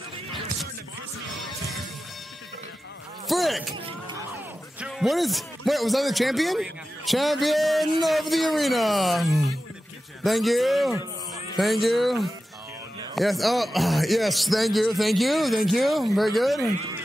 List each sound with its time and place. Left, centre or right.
3.3 s speech: centre
3.7 s music: centre
4.7 s speech: centre